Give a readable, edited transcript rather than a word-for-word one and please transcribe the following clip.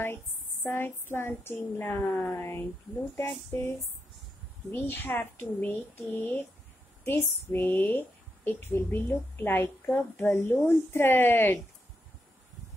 Right side slanting line. Look at this. We have to make it this way. It will be look like a balloon thread.